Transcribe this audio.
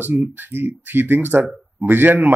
He thinks that Vijay and.